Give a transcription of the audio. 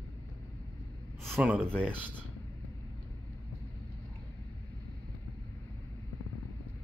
Front of the vest.